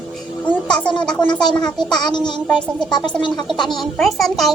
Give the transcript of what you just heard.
Unta sunod ako na say makakita ani niya in person, si Papa sa may nakakita niya in person kay.